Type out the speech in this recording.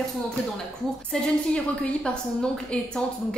Faire son entrée dans la cour. Cette jeune fille est recueillie par son oncle et tante, donc.